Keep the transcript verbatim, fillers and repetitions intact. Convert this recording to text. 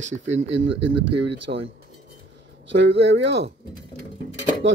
In, in, in the period of time. So there we are. Nice.